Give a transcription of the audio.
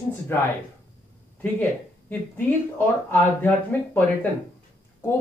Drive, ठीक है, ये तीर्थ और आध्यात्मिक पर्यटन को।